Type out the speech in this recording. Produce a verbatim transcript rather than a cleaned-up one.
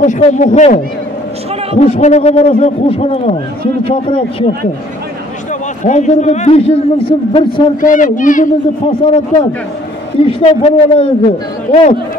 Boshqa muhi. Qo'shxonaga borasan, qo'shxonaga. Seni chaqiryapti shu yoqda. Hozirgi besh yuz ming so'm bir sarkani o'zimizni Pasarabdan Ishdan polvon ayirdi. Ot.